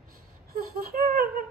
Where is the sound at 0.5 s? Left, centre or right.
Right.